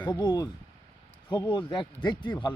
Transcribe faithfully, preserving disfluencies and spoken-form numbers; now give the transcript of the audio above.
সবুজ সবুজ দেখ- দেখতেই ভালো।